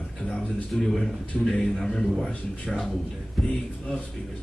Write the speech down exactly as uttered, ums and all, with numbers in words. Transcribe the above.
Because I was in the studio with him for two days, and I remember watching him travel with that big club speakers.